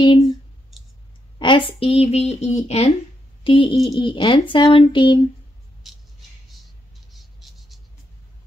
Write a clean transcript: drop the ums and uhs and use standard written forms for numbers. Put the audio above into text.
SEVENTEEN 17.